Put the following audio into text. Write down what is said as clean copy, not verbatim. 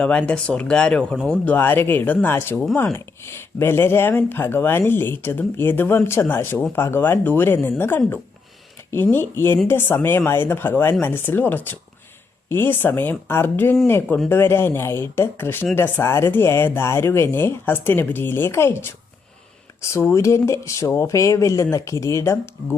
ഭഗവാന്റെ സ്വർഗാരോഹണവും ദ്വാരകയുടെ നാശവുമാണ്. ബലരാമൻ ഭഗവാനിൽ ലയിച്ചതും യദുവംശനാശവും ഭഗവാൻ ദൂരെ നിന്ന് കണ്ടു. ഇനി എന്റെ സമയമായെന്ന് ഭഗവാൻ മനസ്സിൽ ഉറച്ചു. ഈ സമയം അർജുനനെ കൊണ്ടുവരാനായിട്ട് കൃഷ്ണന്റെ സാരഥിയായ ദാരുകനെ ഹസ്തിനപുരിയിലേക്ക് അയച്ചു. സൂര്യന്റെ ശോഭയെ വെല്ലുന്ന കിരീടം,